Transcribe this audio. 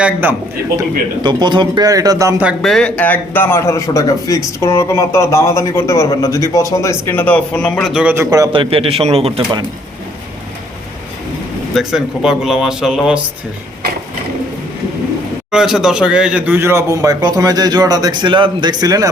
একদম। এই প্রথম পেয়ারটা। তো প্রথম পেয়ার, এটার দাম থাকবে একদম 1800 টাকা ফিক্সড, কোনো রকম আপনারা দামাদামি করতে পারবেন না। যদি পছন্দ হয় স্ক্রিনে দেওয়া ফোন নম্বরে যোগাযোগ করে আপনার পেয়ারটি সংগ্রহ করতে পারেন। দেখছেন খোপাগুলো মাশাআল্লাহ অস্থির রয়েছে দর্শক। এই যে দুই জোড়া বোম্বাই, প্রথমে যে জোড়াটা দেখছিলেন।